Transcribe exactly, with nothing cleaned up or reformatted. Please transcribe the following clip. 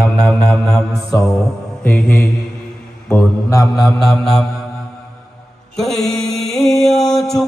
Năm năm năm năm sáu hi hi bốn năm năm năm năm. Cây trúc.